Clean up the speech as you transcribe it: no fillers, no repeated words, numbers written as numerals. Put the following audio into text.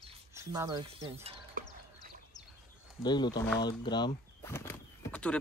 Shimano X5. Do ilu to ma gram? Który